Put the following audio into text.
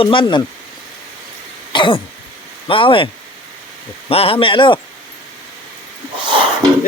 นมันนั่น มาเอาไหม มาหาแม่เร็ว